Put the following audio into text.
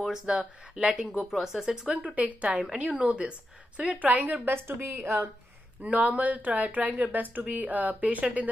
The letting go process, it's going to take time, and you know this. So you're trying your best to be normal, trying your best to be patient in the